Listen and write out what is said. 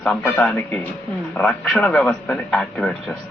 చంపటానికి రక్షణ వ్యవస్థని యాక్టివేట్ చేస్తుంది.